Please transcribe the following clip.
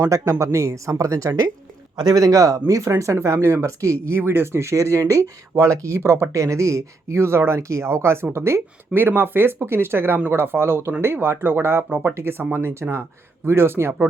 Contact నెంబర్ని సంప్రదించండి. అదేవిధంగా మీ friends and family మెంబర్స్కి ఈ వీడియోస్ని షేర్ చేయండి. వాళ్ళకి ఈ ప్రాపర్టీ అనేది యూజ్ అవ్వడానికి అవకాశం ఉంటుంది. మీరు మా ఫేస్బుక్, ఇన్స్టాగ్రామ్ను కూడా ఫాలో అవుతుండండి. వాటిలో కూడా ప్రాపర్టీకి సంబంధించిన వీడియోస్ని అప్లోడ్.